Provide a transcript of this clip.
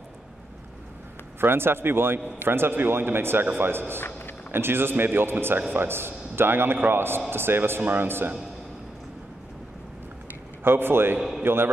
Friends have to be willing to make sacrifices, and Jesus made the ultimate sacrifice, dying on the cross to save us from our own sin. Hopefully, you'll never